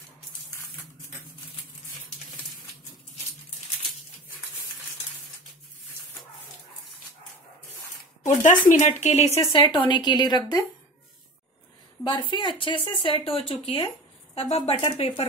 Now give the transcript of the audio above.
और 10 मिनट के लिए इसे सेट होने के लिए रख दें। बर्फी अच्छे से सेट हो चुकी है। अब आप बटर पेपर।